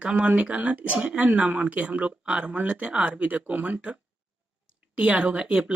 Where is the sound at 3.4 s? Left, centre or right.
Right.